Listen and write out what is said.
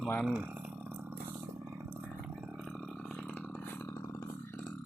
มัน